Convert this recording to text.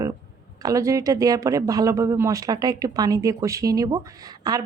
কালো জিরেটা দেওয়ার পরে ভালোভাবে মশলাটা একটু পানি দিয়ে কষিয়ে নেব। আর